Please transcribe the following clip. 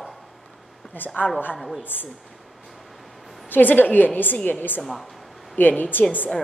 那是阿罗汉的位次。所以这个远离是远离什么？远离见思二。